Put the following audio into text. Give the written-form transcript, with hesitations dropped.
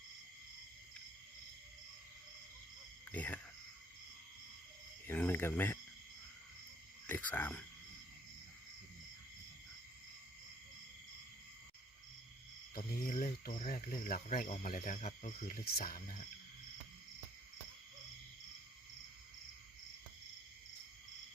นี่ฮะ เห็นเหมือนกันไหม เลข3 ตอนนี้เลขตัวแรกเลขหลักแรกออกมาแล้วนะครับ ก็คือเลข3นะฮะ